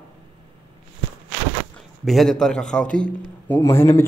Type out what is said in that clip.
بهذه الطريقة خاوتي. وما هنا.